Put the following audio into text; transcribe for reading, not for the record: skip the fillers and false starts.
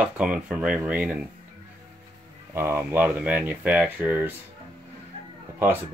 Coming from Raymarine and a lot of the manufacturers, the possibility.